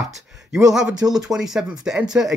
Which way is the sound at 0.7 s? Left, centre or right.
Centre.